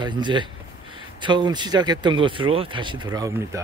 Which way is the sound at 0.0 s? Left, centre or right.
Centre.